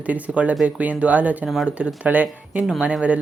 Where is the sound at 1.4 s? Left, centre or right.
Centre.